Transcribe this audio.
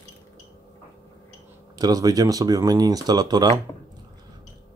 Teraz wejdziemy sobie w menu instalatora.